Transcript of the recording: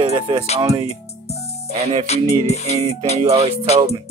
If it's only you. And if you needed anything, you always told me.